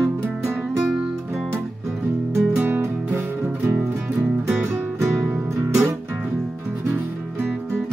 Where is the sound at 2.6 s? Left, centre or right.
Right.